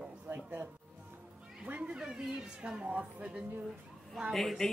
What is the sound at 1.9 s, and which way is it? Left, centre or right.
Speech, centre.